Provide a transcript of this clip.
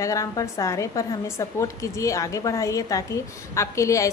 Instagram पर, सारे पर हमें सपोर्ट कीजिए, आगे बढ़ाइए, ताकि आपके लिए।